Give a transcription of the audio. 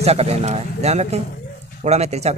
कर लेना है, ध्यान रखें थोड़ा हमें तिरछा।